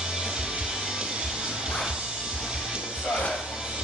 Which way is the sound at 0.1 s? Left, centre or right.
Centre.